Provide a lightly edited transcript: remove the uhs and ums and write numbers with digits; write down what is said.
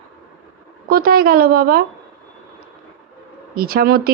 কোথায় গেল বাবা? ইছামতি।